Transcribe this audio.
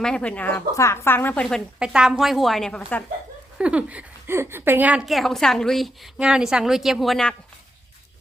ไม่ให้เพิ่นฝากฟังนะเพิ่นไปตามห้อยหัวเนี่ยพระสัน เป็นงานแก้ของสั่งลุย งานนี่สั่งลุยเจ็บหัวหนัก